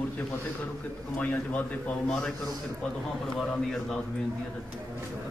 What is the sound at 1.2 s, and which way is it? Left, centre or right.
Speech, left.